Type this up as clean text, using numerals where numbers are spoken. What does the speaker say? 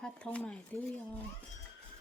Phaj thoob no twb yog.